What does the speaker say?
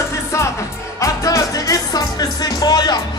Song. And 30 hit song me sing boy.